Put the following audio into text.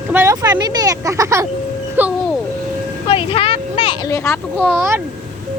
ทำไมรถไฟไม่เบรกอะ โอ้โห หอยทากแบะเลยครับทุกคน